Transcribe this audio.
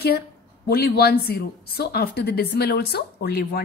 Here only 1 0. So after the decimal also only 1.